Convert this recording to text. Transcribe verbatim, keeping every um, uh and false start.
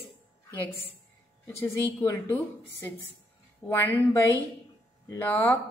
X which is equal to six. one by log.